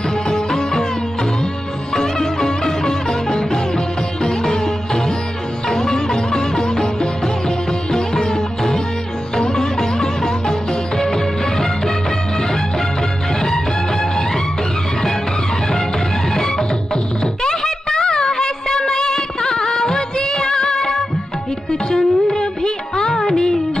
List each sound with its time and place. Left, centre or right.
0.3 s music: centre
2.0 s music: centre
16.3 s music: left